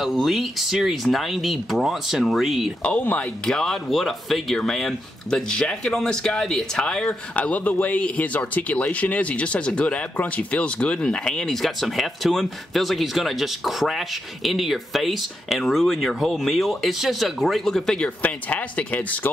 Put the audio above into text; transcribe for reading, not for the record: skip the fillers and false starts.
Elite Series 90 Bronson Reed. Oh my god, what a figure, man. The jacket on this guy, the attire, I love the way his articulation is. He just has a good ab crunch. He feels good in the hand. He's got some heft to him. Feels like he's going to just crash into your face and ruin your whole meal. It's just a great looking figure. Fantastic head sculpt.